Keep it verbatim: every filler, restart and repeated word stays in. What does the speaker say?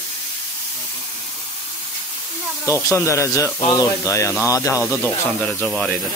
doxsan dərəcə olurdu da, yəni adi halda doxsan dərəcə var idi.